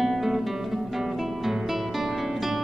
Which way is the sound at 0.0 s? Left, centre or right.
Centre.